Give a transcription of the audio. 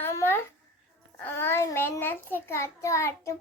আমার মেনাতে কাটো।